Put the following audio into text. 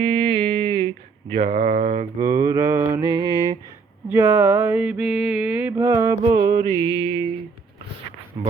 জাগরণে যাই বিভাবরী।